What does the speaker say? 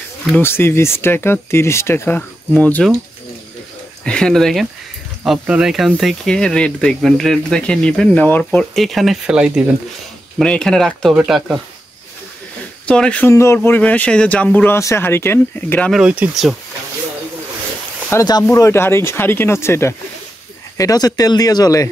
লুচি 20 টাকা, 30 টাকা মোজো। এখানে দেখেন আপনারা এখান থেকে রেট দেখবেন, রেট দেখে নেবেন, নেওয়ার পর এখানে ফেলাই দিবেন, মানে এখানে রাখতে হবে টাকা। তো অনেক সুন্দর পরিবেশ। এই যে জাম্বুরা আছে, হারিকেন, গ্রামের ঐতিহ্য। আরে জাম্বুরা ওইটা হারিকেন হচ্ছে এটা, এটা হচ্ছে তেল দিয়ে জ্বলে।